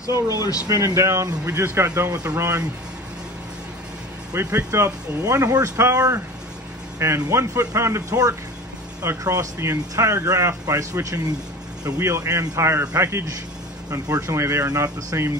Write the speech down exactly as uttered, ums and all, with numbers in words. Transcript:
So roller's spinning down. We just got done with the run. We picked up one horsepower and one foot-pound of torque across the entire graph by switching the wheel and tire package. Unfortunately, they are not the same.